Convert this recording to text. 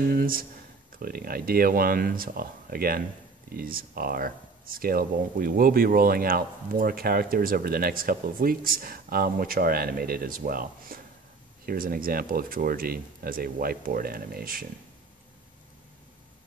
Including idea ones. Again, these are scalable. We will be rolling out more characters over the next couple of weeks, which are animated as well. Here's an example of Georgie as a whiteboard animation.